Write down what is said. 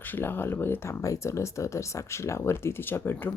साक्षीला हॉलमध्ये थांबायचं नसतं, तर साक्षीला वरती तिच्या बेडरूम.